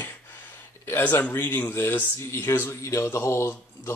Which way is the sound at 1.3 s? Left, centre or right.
Left.